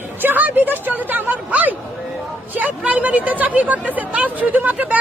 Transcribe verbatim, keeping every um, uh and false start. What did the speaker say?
সে হয় বিদেশ চলে যায়। আমার ভাই সে প্রাইমারিতে চাকরি করতেছে, তার শুধুমাত্র।